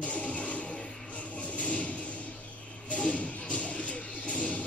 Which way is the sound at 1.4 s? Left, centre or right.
Left.